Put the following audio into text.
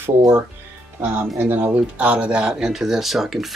4, and then I loop out of that into this so I can